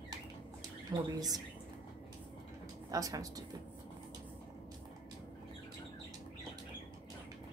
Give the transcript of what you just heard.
More bees. That was kind of stupid.